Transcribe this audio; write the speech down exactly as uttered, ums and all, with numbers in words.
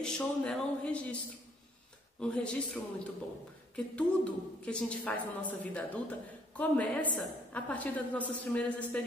Deixou nela um registro, um registro muito bom. Porque tudo que a gente faz na nossa vida adulta começa a partir das nossas primeiras experiências.